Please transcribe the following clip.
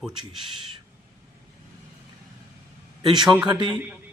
25। এই সংখ্যাটি